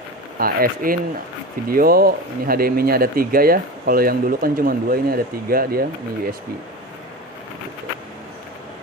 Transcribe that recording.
AF in video, ini HDMI-nya ada 3 ya. Kalau yang dulu kan cuma 2, ini ada 3 dia, ini USB. Gitu.